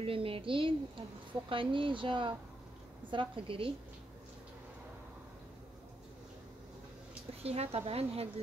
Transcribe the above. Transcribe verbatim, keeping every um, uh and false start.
Bleu marine، هاد الفوقاني جا زرق gris. فيها طبعا هاد.